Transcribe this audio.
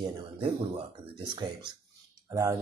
வந்து உருவாக்குது. டிஸ்கிரைப்ஸ், அதாவது.